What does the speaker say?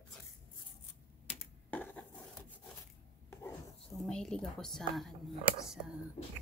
So, mahilig ako sa, ano, sa